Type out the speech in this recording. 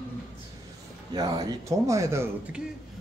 야, 이 도마에다가 어떻게.